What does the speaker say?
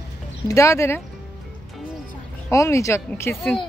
Bir daha dene. Olmayacak. Olmayacak mı? Kesin.